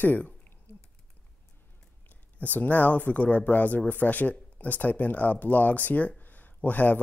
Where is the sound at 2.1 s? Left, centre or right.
Left.